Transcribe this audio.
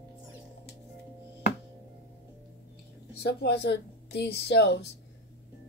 Some parts of these shelves.